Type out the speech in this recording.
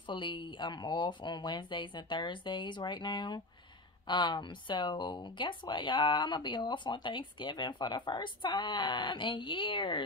Thankfully, I'm off on Wednesdays and Thursdays right now. So guess what, y'all? I'm gonna be off on Thanksgiving for the first time in years.